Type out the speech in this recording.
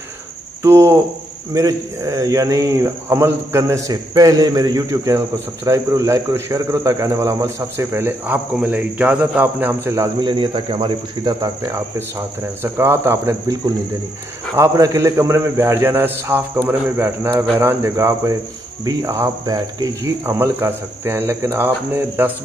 तो मेरे यानी अमल करने से पहले मेरे YouTube channel को सब्सक्राइब करो, लाइक करो, शेयर करो, ताकि आने वाला अमल सबसे पहले आपको मिले। इजाज़त आपने हमसे लाजमी लेनी है ताकि हमारी पुशीदा ताकतें आपके साथ रहें। ज़कात आपने बिल्कुल नहीं देनी। आपने अकेले कमरे में बैठ जाना है, साफ़ कमरे में बैठना है, वैरान जगह पर भी आप बैठ के ये अमल कर सकते हैं। लेकिन आपने 10।